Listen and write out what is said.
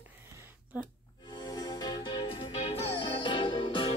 But.